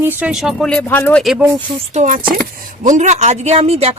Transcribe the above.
নিশ্চয়ই সকলে ভালো এবং সুস্থ আছে। বন্ধুরা, আজকে আমি